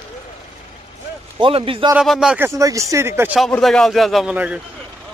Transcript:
Oğlum biz de arabanın arkasında gitseydik de çamurda kalacağız amına koyayım.